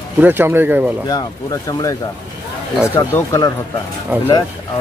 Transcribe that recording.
पूरा चमड़े का वाला? हाँ, पूरा चमड़े का। इसका दो कलर होता है, ब्लैक।